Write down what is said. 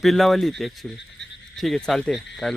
पिल्लावाली ते ॲक्च्युली. ठीक आहे, चालते काय.